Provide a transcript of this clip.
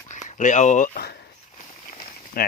เลยเอา